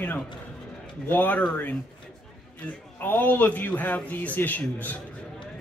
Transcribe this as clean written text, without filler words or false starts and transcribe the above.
Water and all of you have these issues.